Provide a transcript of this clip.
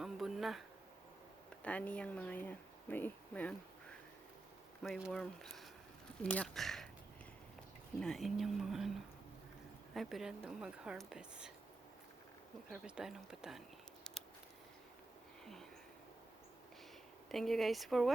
Ambon na. Patani yung mga yan. May ano, may worm. Iyak. Kinain yung mga ano. Ay, pwede na mag-harvest. Mag-harvest tayo ng patani. Ayan. Thank you guys for watching.